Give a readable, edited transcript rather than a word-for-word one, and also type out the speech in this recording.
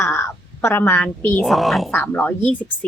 ประมาณปี 2324